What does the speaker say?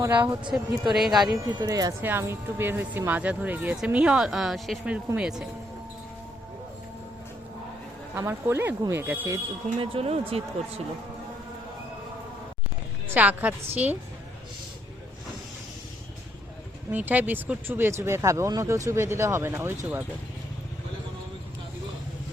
ওরা হচ্ছে ভিতরে, গাড়ির ভিতরে আছে। আমি একটু বের হয়েছি, মাজা ধরে গিয়েছে। মিহা শেষমেশ ঘুমিয়েছে, আমার কোলে ঘুমিয়ে গেছে। ঘুমের জন্য জিদ করছিল। চা খাচ্ছি, মিঠাই বিস্কুট চুবিয়ে চুবিয়ে খাবে, অন্য কেউ চুবিয়ে দিলে হবে না, ওই চুবাবে।